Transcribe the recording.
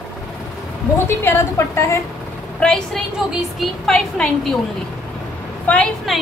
बहुत ही प्यारा दुपट्टा है। प्राइस रेंज होगी इसकी 590 ओनली, 590।